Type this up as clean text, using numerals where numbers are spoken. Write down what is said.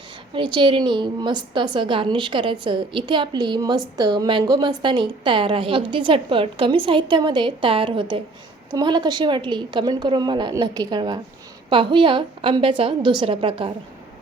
आणि चेरीनी मस्त असं गार्निश करायचं. इथे आपली मस्त मँगो मस्तानी तयार आहे. अगदी झटपट कमी साहित्यामध्ये तयार होते. तुम्हाला कशी वाटली कमेंट करून मला नक्की कळवा. पाहूया आंब्याचा दुसरा प्रकार.